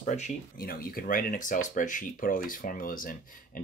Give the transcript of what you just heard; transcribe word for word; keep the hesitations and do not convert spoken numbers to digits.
Spreadsheet. You know, you can write an Excel spreadsheet, put all these formulas in, and